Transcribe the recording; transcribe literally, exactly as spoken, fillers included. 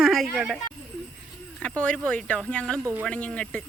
ആയിക്കോട്ടെ. അപ്പോൾ ഒരു പോയിട്ടോ, ഞങ്ങളും പോവുകയാണ് ഇങ്ങോട്ട്.